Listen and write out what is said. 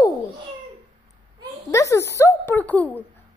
This is super cool.